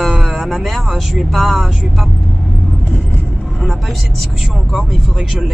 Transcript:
À ma mère, je lui ai pas, on n'a pas eu cette discussion encore, mais il faudrait que je l'aie.